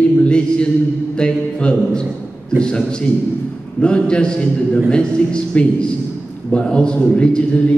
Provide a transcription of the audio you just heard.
Malaysian tech firms to succeed, not just in the domestic space, but also regionally.